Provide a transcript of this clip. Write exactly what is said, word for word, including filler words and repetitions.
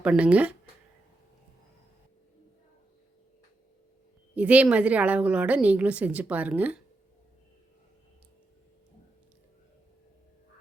பண்ணுங்கள். இதே மாதிரி அளவுகளோடு நீங்களும் செஞ்சு பாருங்கள்.